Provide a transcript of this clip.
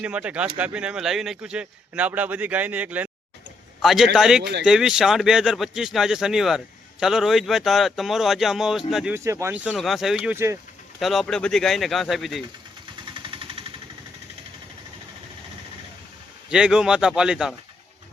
માટે ઘાસ કાપીને અમે લાવી નાખ્યું છે અને આપણે આ બધી ગાયને એક લાઈન. આજે તારીખ 23/8/2025ના આજે શનિવાર. ચાલો રોહિતભાઈ, તમારું આજે અમાવસના દિવસે 500નું ઘાસ આવી ગયું છે. ચાલો આપણે બધી ગાયને ઘાસ આપી દઈએ. જય ગૌ માતા પાલીતાણા.